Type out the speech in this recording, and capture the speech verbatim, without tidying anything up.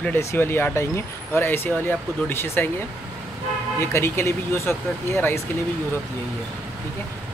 Plate ऐसी वाली आठ आएंगी और ऐसी वाली आपको दो डिशेस आएंगे। ये करी के लिए भी यूज़ होती है, राइस के लिए भी यूज़ होती है ये, ठीक है।